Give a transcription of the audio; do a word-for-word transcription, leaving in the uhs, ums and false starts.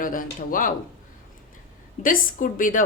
ಅಂತ. Wow, this could be the.